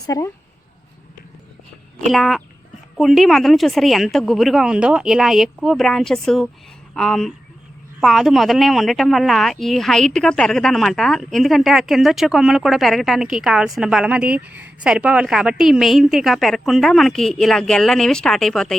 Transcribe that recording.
సరే, ఇలా కుండీ మొదలు చూసారా ఎంత గుబురుగా ఉందో. ఇలా ఎక్కువ బ్రాంచెస్ పాదు మొదలనే ఉండటం వల్ల ఈ హైట్గా పెరగదనమాట. ఎందుకంటే ఆ కింద వచ్చే కొమ్మలు కూడా పెరగటానికి కావాల్సిన బలం అది సరిపోవాలి కాబట్టి ఈ మెయిన్ తీగ పెరగకుండా మనకి ఇలా గెల్ల అనేవి స్టార్ట్ అయిపోతాయి.